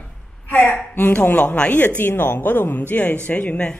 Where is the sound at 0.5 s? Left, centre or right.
Left.